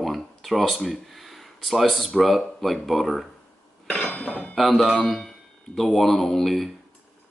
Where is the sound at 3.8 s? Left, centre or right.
Left.